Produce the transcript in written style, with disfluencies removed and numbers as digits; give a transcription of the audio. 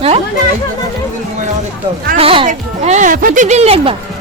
হ্যাঁ হ্যাঁ, প্রতিদিন দেখবা।